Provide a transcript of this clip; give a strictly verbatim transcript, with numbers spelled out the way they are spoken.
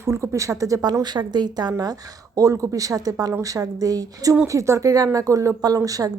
ফুলকপির সাথে যে পালং শাক দেই তা না, ওলকপির সাথে পালং শাক দেই, চুমুখির তরকারি রান্না করলেও পালং শাক।